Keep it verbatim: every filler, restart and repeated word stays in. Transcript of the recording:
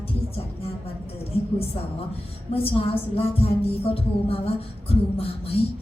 ที่จัดงานวันเกิดให้ครูสอ เมื่อเช้าสุราษฎร์ธานีก็โทรมาว่าครูมาไหม